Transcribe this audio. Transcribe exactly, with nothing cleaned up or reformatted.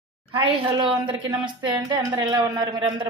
Hi, hello, అందరికీ నమస్తే అండి. అందరు ఎలా ఉన్నారు? మీరు అందరు?